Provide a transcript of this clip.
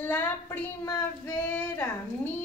La primavera.